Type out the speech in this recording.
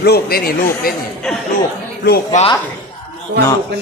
ลูกเด้นี่ ลูกเด้นี่ ลูก ลูกบ่ เนาะ